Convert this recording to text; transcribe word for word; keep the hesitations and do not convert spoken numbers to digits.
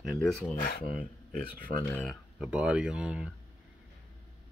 And this one is from is from the, the body armor.